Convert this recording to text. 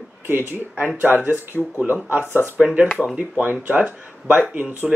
kg and charges Q coulomb are suspended from the point charge by